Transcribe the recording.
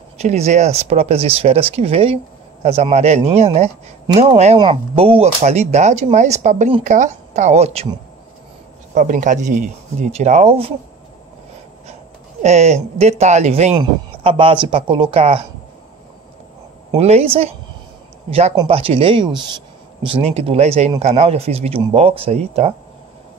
Utilizei as próprias esferas que veio, as amarelinhas, né? Não é uma boa qualidade, mas para brincar tá ótimo. Para brincar de tirar alvo. Detalhe, vem a base para colocar o laser. Já compartilhei os links do laser aí no canal, já fiz vídeo unboxing aí, tá?